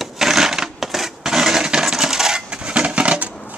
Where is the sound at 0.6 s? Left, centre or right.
Centre; by 3.3 s right.